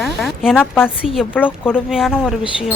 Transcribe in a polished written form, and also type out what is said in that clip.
ஏன்னா பசி எவ்வளோ கொடுமையான ஒரு விஷயம்.